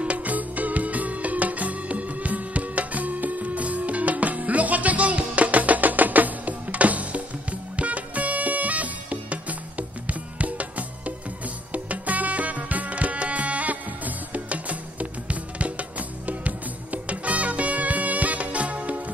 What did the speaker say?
Loxo ca kaw.